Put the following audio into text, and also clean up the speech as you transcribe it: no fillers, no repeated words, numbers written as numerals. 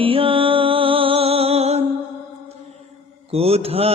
কোথায়?